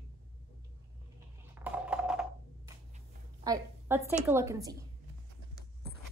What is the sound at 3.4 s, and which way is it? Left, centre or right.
A woman's voice, centre.